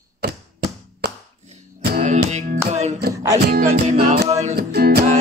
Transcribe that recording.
À l'école des Marolles.